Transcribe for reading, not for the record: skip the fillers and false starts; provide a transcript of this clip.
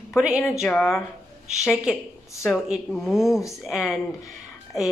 Put it in a jar, shake it so it moves and